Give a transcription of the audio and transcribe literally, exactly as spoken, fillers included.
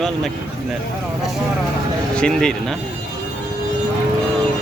না না, সিন্ধির না?